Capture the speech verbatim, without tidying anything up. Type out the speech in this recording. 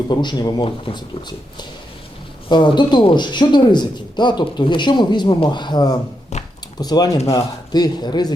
Порушення вимог Конституції. Е, До того ж, щодо ризиків, та, тобто, якщо ми візьмемо е, посилання на ті ризики,